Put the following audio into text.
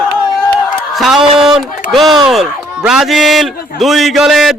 শাওন গোল। Brazil 2 গোলে।